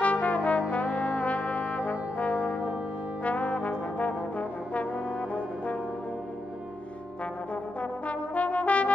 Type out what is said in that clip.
(no speech)